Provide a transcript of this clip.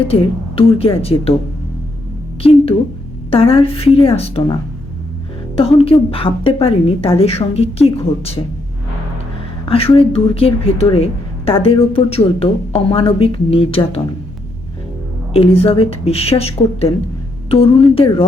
এলিজাবেথের দুর্গে যেত, কিন্তু তারা আর ফিরে আসতো না। তখন কেউ ভাবতে পারেনি তাদের সঙ্গে কি ঘটছে। আসলে দুর্গের ভেতরে তাদের ওপর চলত অমানবিক নির্যাতন। এলিজাবেথ বিশ্বাস করতেন তরুণীদের।